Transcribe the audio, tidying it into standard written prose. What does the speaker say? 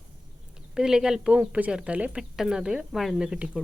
അപ്പോൾ ഇതിലേക്ക് അല്പം ഉപ്പ് ചേർത്താൽ പെട്ടെന്നത് വഴന്ന് കിട്ടിക്കോളും.